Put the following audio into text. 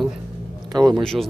Кого мы еще